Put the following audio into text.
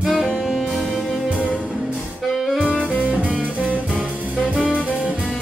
(no speech)